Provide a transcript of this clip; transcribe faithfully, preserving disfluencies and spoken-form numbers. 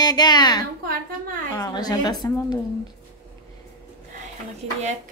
Não corta mais. Ó, ela já tá se mandando. Ela queria.